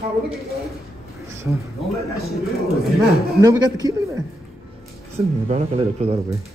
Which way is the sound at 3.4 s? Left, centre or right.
Centre.